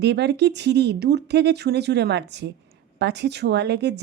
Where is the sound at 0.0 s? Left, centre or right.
Right.